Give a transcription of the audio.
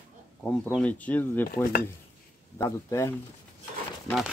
Como prometido, depois de dado o término, na